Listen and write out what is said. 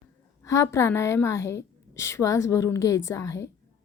हा प्राणायाम आहे, श्वास भरून घ्यायचा आहे.